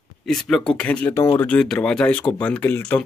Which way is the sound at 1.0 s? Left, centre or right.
Left.